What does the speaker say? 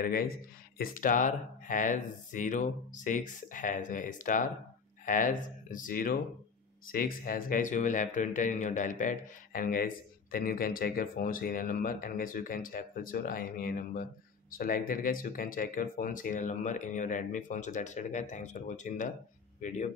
Guys, star hash 06 hash, guys, star hash 06 hash guys, you will have to enter in your dial pad, and guys then you can check your phone serial number, and guys you can check also your IMEI number. So like that guys, you can check your phone serial number in your Redmi phone. So that's it guys, thanks for watching the video.